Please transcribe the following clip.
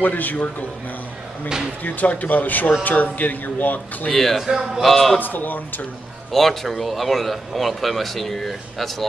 What is your goal now? I mean, you talked about a short term, getting your walk clean. Yeah. What's the long term? Long term goal, I want to play my senior year. That's the